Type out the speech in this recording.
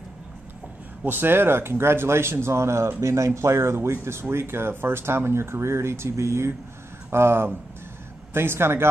Well, Ced, congratulations on being named Player of the Week this week. First time in your career at ETBU. Things kind of got